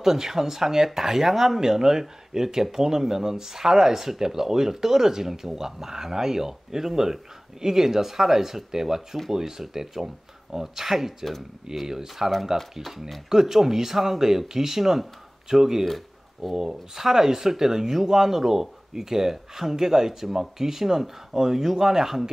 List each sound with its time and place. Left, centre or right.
0.0 s speech: centre